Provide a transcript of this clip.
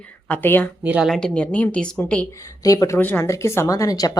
అత్తయ్య, మీరు అలాంటి నిర్ణయం తీసుకుంటే రేపటి రోజున అందరికీ సమాధానం చెప్పాలి.